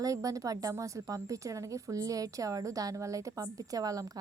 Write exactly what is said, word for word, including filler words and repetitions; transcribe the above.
ఇబ్బంది పడ్డాము. అసలు పంపించడానికి ఫుల్ ఏడ్చేవాడు. దానివల్ల అయితే పంపించే వాళ్ళం కాదు.